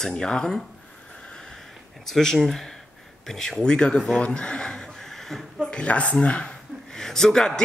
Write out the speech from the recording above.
Jahren. Inzwischen bin ich ruhiger geworden, gelassener. Sogar